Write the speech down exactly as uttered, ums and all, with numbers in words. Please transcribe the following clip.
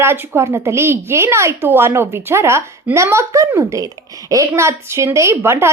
ರಾಜಕಾರಣದಲ್ಲಿ ಏನಾಯಿತು ಅನ್ನೋ ವಿಚಾರ ನಮ್ಮ ಕಣ್ಮುಂದೆ ಇದೆ. ಏಕನಾಥ್ ಶಿಂದೆ ಬಂಡಾಯ.